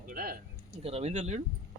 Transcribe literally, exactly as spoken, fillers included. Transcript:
ఇంకా రవీందర్ లేడు.